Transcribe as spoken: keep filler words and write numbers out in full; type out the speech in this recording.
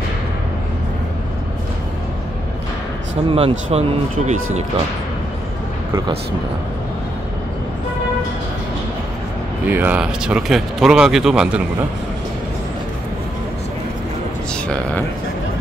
삼만 천 쪽에 있으니까 그럴 것 같습니다. 이야, 저렇게 돌아가게도 만드는구나. 자.